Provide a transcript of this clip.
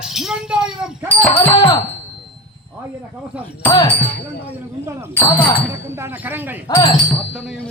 2000 கரம், 1000 கவசம், 2000 குண்டலம், அதற்குண்டான கரங்கள் அத்தனையும்.